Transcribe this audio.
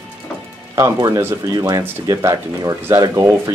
How important is it for you, Lance, to get back to New York? Is that a goal for